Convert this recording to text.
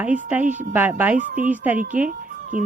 22-23 তারিখে।